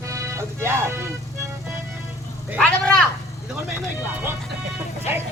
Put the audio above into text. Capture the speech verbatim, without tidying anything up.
வந்துட்டியா? வாடா. இது கொண்டு போய் எங்க வைக்கலாம்?